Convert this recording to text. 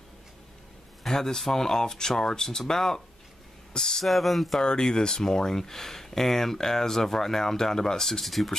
I had this phone off charge since about 7:30 this morning, and as of right now I'm down to about 62%.